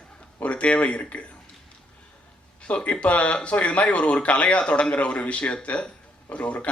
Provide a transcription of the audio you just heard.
ஒரு தேவை இருக்குது. ஸோ இப்போ இது மாதிரி ஒரு கலையாக தொடங்குற ஒரு விஷயத்தை ஒரு ஒரு.